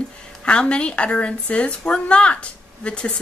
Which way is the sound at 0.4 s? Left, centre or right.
Centre.